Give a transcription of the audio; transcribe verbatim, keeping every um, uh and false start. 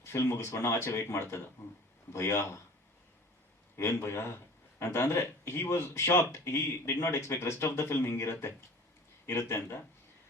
Film ಮುಗಿಸ್ಕೊಂಡು ನಾವು ಆಚೆ ವೆಯ್ಟ್ ಮಾಡ್ತದ, ಭಯ ಏನ್ ಭಯ ಅಂತ. ಅಂದ್ರೆ he was shocked, he did not expect rest of the film ಹಿಂಗಿರುತ್ತೆ ಇರುತ್ತೆ ಅಂತ.